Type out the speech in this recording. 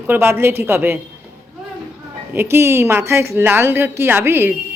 করে বাঁধলেই ঠিক হবে। এ কি মাথায় লাল কি আবির?